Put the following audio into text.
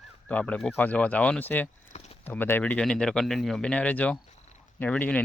તો આપણે ગુફા જોવા જવાનું છે. તો બધા વિડીયોની અંદર કન્ટિન્યુ બન્યા રહેજો ને વિડીયોની.